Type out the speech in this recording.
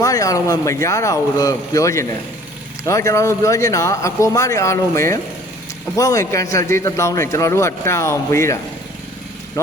မတွေအားလုံးပဲမရတာကိုတော့ပြောချင်တယ်နော်ကျွန်တော်တို့ပြောချင်တာအကိုမတွေအားလုံးပဲအဖွဲ့ဝင် cancel ကြေး1000နဲ့ကျွန်တော်တို့ကတန်အောင်ပေးတာ။